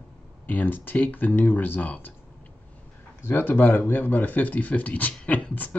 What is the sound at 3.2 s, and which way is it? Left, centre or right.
Speech, left.